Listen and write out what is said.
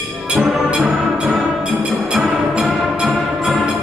(no speech)